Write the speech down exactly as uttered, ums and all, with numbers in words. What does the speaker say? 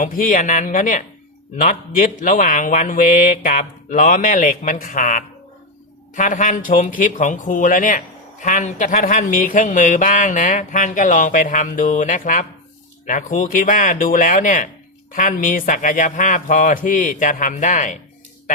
ของพี่อนันต์เขาเนี่ยน็อตยึดระหว่างวันเวกับล้อแม่เหล็กมันขาด ถ้าท่านชมคลิปของครูแล้วเนี่ย ท่านก็ถ้าท่านมีเครื่องมือบ้างนะ ท่านก็ลองไปทำดูนะครับ นะครูคิดว่าดูแล้วเนี่ย ท่านมีศักยภาพพอที่จะทำได้